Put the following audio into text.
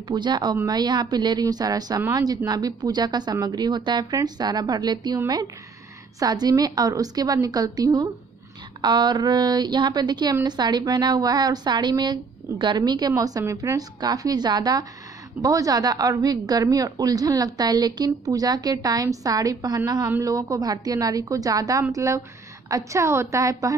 पूजा। और मैं यहाँ पे ले रही हूँ सारा सामान, जितना भी पूजा का सामग्री होता है फ्रेंड्स सारा भर लेती हूँ मैं साजी में और उसके बाद निकलती हूँ। और यहाँ पे देखिए हमने साड़ी पहना हुआ है और साड़ी में गर्मी के मौसम में फ्रेंड्स काफ़ी ज़्यादा, बहुत ज़्यादा और भी गर्मी और उलझन लगता है, लेकिन पूजा के टाइम साड़ी पहनना हम लोगों को, भारतीय नारी को ज़्यादा मतलब अच्छा होता है।